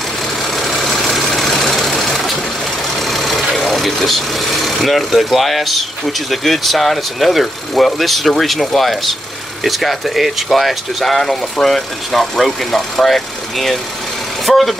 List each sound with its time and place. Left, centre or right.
0.6 s vehicle: centre
3.0 s speech: centre